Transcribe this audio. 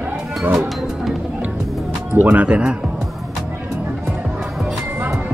Wow. Bukan natin ha.